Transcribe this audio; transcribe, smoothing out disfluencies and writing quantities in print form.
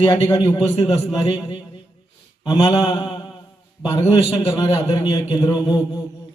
या ठिकाणी उपस्थित असणारे, आम्हाला मार्गदर्शन करणारे आदरणीय केंद्रप्रमुख.